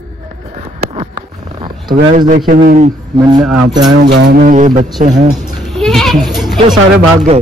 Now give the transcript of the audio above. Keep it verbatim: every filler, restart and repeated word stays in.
तो गाइस देखिए मैं मैं यहाँ पे आया हूँ गाँव में, ये बच्चे हैं ये सारे भाग गए।